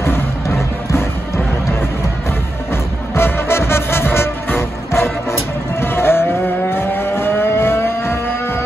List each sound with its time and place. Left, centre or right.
0.0 s music: left
3.2 s music: left
5.8 s vehicle: left